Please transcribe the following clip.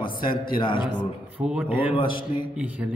A Szentírásból olvasni.